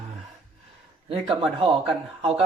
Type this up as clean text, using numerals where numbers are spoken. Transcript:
นี่ก็เหมือนห่อกันเฮาก็